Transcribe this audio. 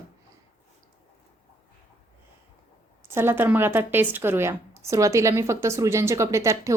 चला तर मग आता टेस्ट करूया. सुरुवातीला मी फक्त सृजनचे कपडे त्यात ठेवून.